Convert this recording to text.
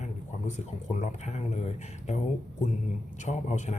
างหรือความรู้สึกของคนรอบข้างเลย แล้วคุณชอบเอาชนะ